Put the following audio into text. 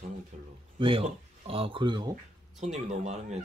저는 별로. 왜요? 아, 그래요? 손님이 너무 많으면.